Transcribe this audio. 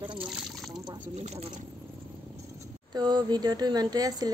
এটা নিয়ম পৰম্পৰা চলি আহিছে আগৰ পৰা। তো ভিডিঅ'টো ইমানটোৱে আছিলে।